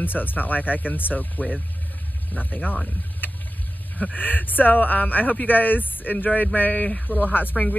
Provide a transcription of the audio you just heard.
So it's not like I can soak with nothing on. So I hope you guys enjoyed my little hot spring video.